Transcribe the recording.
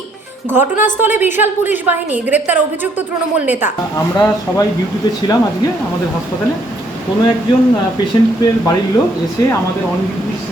ঘটনাস্থলে বিশাল পুলিশ বাহিনী, গ্রেপ্তার অভিযুক্ত তৃণমূল নেতা। আমরা সবাই ডিউটিতে ছিলাম আজকে আমাদের হাসপাতালে। কোনো একজন পেশেন্টের বাড়ির লোক এসে আমাদের অন ডিউটি।